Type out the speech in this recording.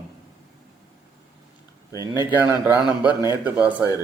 இப்போ இன்றைக்கான draw number நேற்று பாஸ் ஆயிருக்கு.